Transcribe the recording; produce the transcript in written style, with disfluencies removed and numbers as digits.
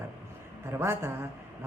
తర్వాత.